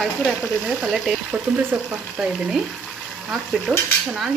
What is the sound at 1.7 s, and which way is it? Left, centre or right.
Stir, centre.